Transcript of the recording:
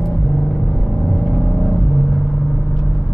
(no speech)